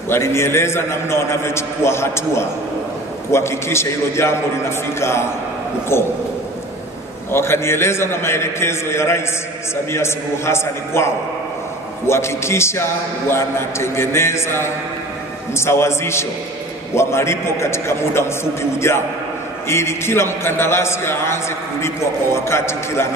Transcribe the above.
Walinieleza namna wanavyochukua hatua kuhakikisha hilo jambo linafika ukomo. Na wakanieleza na maelekezo ya Rais Samia Suluhu Hassan kwao kuhakikisha wanatengeneza msawazisho wa malipo katika muda mfupi ujao, ili kila mkandarasi aanze kulipwa kwa wakati kila.